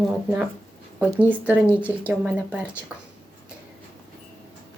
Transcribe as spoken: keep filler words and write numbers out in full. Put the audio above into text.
От на одній стороні тільки в мене перчик.